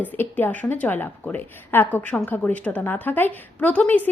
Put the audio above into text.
একটি আসনে জয়লাভ করে। একক সংখ্যাগরিষ্ঠতা না থাকায় প্রথমেই।